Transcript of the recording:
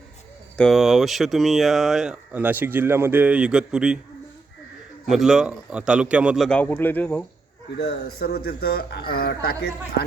तर अवश्य तुम्ही या नाशिक जिल्ह्यामध्ये इगतपुरी मधलं तालुक्यामधलं गाव कुठलं आहे ते भाऊ? इथं सर्व तीर्थ टाकेत.